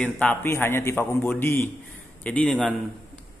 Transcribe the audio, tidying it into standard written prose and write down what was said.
Tapi hanya di vakum body. Jadi dengan